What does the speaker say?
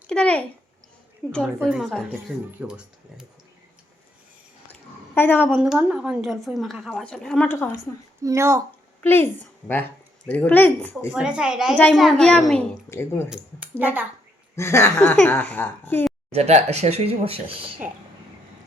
কিতা রে, জলফই মাখা। দেখলেন কি অবস্থা। তাই দেখো বন্ধুগণ, এখন জলফই মাখা খাওয়া চলে। আমার তো খাওয়াস না। নো। প্লিজ। বাহ, very good. Please. উপরে সাইড। যাই মগি আমি। একদম। টাটা। যেটা শেষ হয়ে যাব, শেষ। হ্যাঁ।